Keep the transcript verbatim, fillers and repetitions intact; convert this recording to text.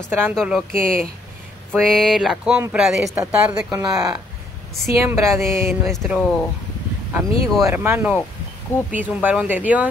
Mostrando lo que fue la compra de esta tarde con la siembra de nuestro amigo, hermano Cupis, un varón de Dios.